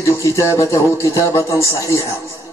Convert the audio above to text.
كتابته كتابة صحيحة.